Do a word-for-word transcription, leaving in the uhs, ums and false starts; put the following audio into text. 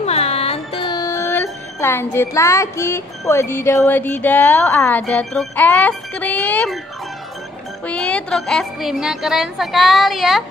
Mantul. Lanjut lagi. Wadidaw, wadidaw, ada truk es krim. Wih, truk es krimnya keren sekali ya.